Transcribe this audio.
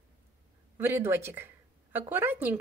В рядочек. Аккуратненько.